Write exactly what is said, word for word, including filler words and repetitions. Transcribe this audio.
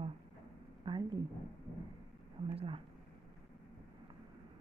Ó, ali. Vamos lá.